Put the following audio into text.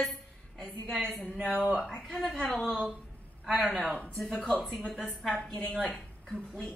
As you guys know, I kind of had a little, I don't know, difficulty with this prep, getting like completely